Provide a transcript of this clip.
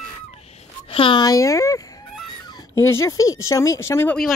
Higher. Use your feet. Show me what we learned.